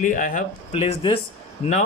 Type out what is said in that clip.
I have placed this. Now.